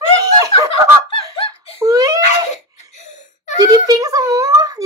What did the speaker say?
Wih, jadi pink semua.